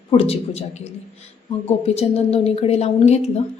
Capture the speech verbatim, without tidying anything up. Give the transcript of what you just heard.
पुढची पूजा केली. मग गोपीचंदन दोन्हीकडे लावून घेतलं.